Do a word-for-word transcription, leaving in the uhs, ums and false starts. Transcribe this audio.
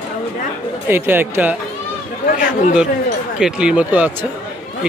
এটা একটা সুন্দর কেটলির মতো আছে।